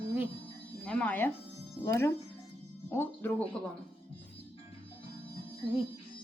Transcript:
Ні. Немає. Ложимо у другу колону. Ні.